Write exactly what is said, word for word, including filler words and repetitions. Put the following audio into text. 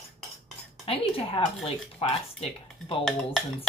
I need to have like plastic bowls and